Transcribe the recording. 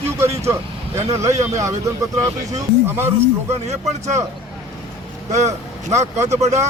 કર્યું છે એને લઈ અમે આવેદનપત્ર આપીશું. અમારું સ્લોગન એ પણ છે કે ના કદ બડા.